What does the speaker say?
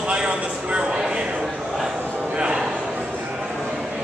Higher on the square one. Yeah.